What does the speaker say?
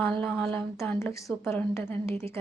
అలా దాంట్లోకి సూపర్ ఉంటుందండి ఇది.